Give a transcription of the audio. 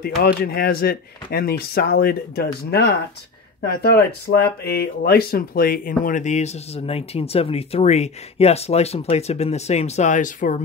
The Augen has it, and the Solid does not. Now, I thought I'd slap a license plate in one of these. This is a 1973. Yes, license plates have been the same size for